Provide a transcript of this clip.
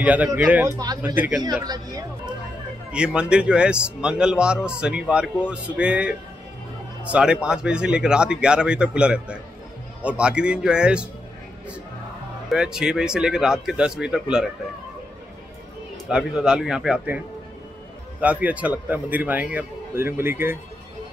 ज़्यादा भीड़ है मंदिर के अंदर। ये मंदिर जो है मंगलवार और शनिवार को सुबह 5:30 बजे से लेकर रात 11 बजे तक खुला रहता है और बाकी दिन जो है 6 बजे से लेकर रात के 10 बजे तक खुला रहता है। काफ़ी श्रद्धालु यहाँ पे आते हैं, काफ़ी अच्छा लगता है। मंदिर में आएंगे अब बजरंगबली के।